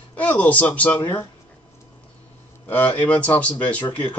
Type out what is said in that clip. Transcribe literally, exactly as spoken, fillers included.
A little something, something here. Uh, Amen Thompson base rookie, a